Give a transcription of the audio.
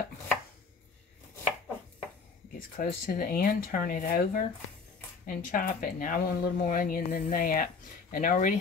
Gets close to the end, turn it over and chop it. Now I want a little more onion than that. And I already